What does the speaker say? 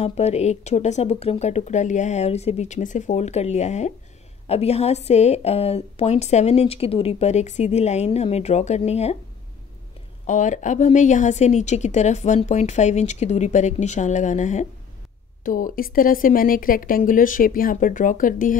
यहाँ पर एक छोटा सा बुकरम का टुकड़ा लिया है और इसे बीच में से फोल्ड कर लिया है। अब यहाँ से 0.7 इंच की दूरी पर एक सीधी लाइन हमें ड्रॉ करनी है और अब हमें यहाँ से नीचे की तरफ 1.5 इंच की दूरी पर एक निशान लगाना है। तो इस तरह से मैंने एक रेक्टेंगुलर शेप यहाँ पर ड्रॉ कर दी है।